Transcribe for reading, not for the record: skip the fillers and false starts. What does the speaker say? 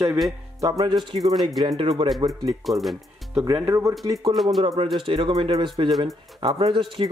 চাইবে। তো আপনারা জাস্ট কী করবেন, এই গ্র্যান্টের উপর একবার ক্লিক করবেন। তো গ্র্যান্টের উপর ক্লিক করলে বন্ধুরা আপনারা জাস্ট এরকম ইন্টারফেস পেয়ে যাবেন। আপনারা জাস্ট কী